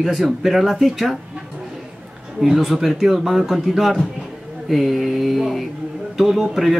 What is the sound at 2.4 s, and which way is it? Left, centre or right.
Speech, centre.